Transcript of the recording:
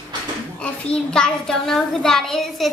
If you guys don't know who that is,